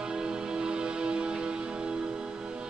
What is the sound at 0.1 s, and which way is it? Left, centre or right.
Music, centre.